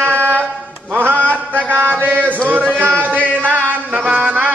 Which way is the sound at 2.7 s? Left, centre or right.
Right.